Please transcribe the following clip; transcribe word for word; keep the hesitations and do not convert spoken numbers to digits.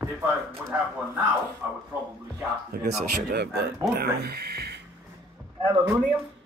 If I would have one now, I would probably cast it in I guess I should have that aluminium and it won't down. Break. Aluminium?